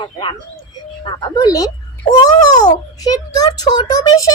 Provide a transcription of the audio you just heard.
গ্রাম। বাবা বললেন, ও সে তোর ছোট।